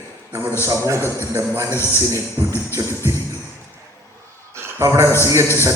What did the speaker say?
നമ്മുടെ സമൂഹത്തിന്റെ മനസ്സിനെ പിടിച്ചെടുത്തിരിക്കുന്നു. അവിടെ CH.